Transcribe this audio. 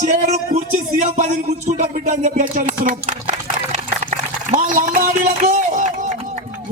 చేరు కుర్చీ సీఎం పదవిని గుంజుకుంటాం బిడ్డ అని చెప్పి హెచ్చరిస్తున్నాం. మా లంబాడీలకు.